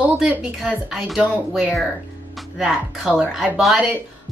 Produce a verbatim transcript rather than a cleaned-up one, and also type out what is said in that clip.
Sold it because I don't wear that color. I bought it.